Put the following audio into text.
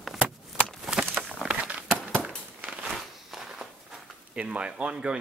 In my ongoing